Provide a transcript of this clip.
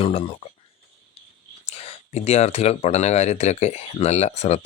ഉണ്ടെന്ന് നോക്കാം. വിദ്യാർത്ഥികൾ പഠനകാര്യത്തിലൊക്കെ നല്ല ശ്രദ്ധ.